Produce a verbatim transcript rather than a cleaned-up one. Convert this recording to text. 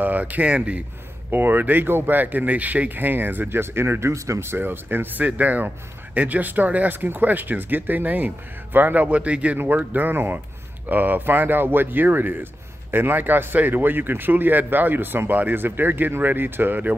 uh, candy, or they go back and they shake hands and just introduce themselves and sit down and just start asking questions, get their name, find out what they're getting work done on, uh, find out what year it is. And like I say, the way you can truly add value to somebody is if they're getting ready to, they're